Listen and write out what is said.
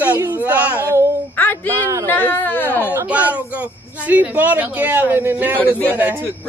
She used the whole I did not. The whole bottle go. She bought a gallon and that was it.